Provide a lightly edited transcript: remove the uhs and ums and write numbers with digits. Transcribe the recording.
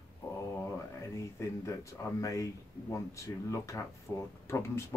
or anything that I may want to look at for problem